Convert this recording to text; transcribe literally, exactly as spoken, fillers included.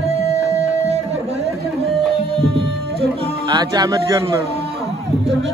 Aca Amet gën na.